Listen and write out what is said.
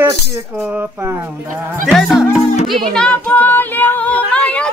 किन बोल्यौ माया?